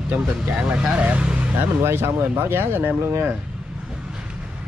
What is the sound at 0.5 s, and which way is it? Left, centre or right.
Speech, centre.